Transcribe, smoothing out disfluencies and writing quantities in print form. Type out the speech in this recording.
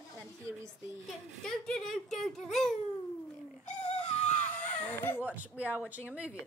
And here is the... We are watching a movie.